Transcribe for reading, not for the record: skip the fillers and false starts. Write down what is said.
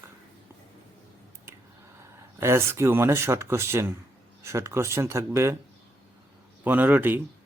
SQ মানে short question. Short question থাকবে 15টি।